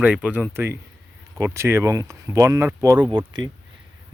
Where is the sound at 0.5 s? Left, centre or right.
Right.